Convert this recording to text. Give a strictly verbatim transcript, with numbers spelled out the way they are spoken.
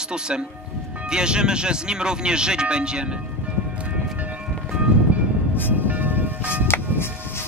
Chrystusem. Wierzymy, że z Nim również żyć będziemy.